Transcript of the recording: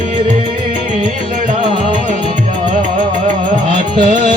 રે લડાવ્યા. હાટ.